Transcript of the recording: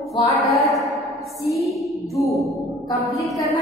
What does she do? Complete करना।